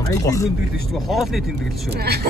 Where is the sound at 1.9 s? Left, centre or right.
Right.